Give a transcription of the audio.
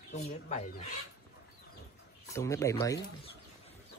Tung đến 7 nhỉ? Tung mét bảy mấy.